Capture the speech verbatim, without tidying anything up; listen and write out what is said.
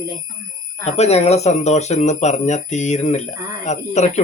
അപ്പൊ ഞങ്ങളെ സന്തോഷം ഇന്ന് പറഞ്ഞാ തീരുന്നില്ല, അത്രയ്ക്ക്.